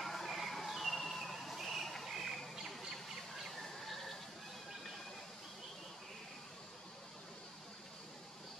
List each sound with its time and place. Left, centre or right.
0.0 s music: centre
2.0 s bird: centre